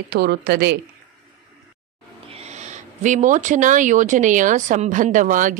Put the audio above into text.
ತೋರುತ್ತದೆ. ವಿಮೋಚನಾ ಯೋಜನೆಯ ಸಂಬಂಧವಾಗಿ.